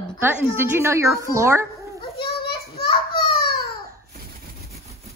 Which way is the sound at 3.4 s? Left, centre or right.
Left.